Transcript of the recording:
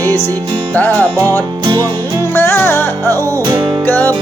สิตาบอดพวงมาเอากับ